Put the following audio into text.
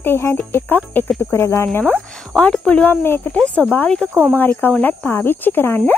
තේ හැඳි එකක් එකතු කරගන්නවා. ඔයාට පුළුවන් මේකට ස්වභාවික කෝමාරිකා වුණත් පාවිච්චි කරන්න.